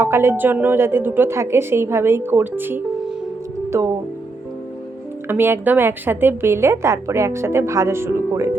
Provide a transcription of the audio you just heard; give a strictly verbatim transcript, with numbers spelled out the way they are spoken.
সকালের জন্য যাতে দুটো থাকে সেইভাবেই করছি। তো আমি একদম একসাথে বেলে তারপরে একসাথে ভাজা শুরু করে দিই।